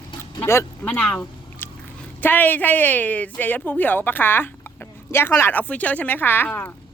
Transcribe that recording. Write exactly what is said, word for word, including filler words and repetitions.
ยศ มะนาว ใช่ใช่เสียยศผู้เผียวปะคะ แยกข้าวหลาด Official ใช่ไหมคะ อ่า